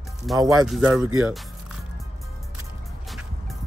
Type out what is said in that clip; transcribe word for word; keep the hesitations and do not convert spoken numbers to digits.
My wife deserves a gift.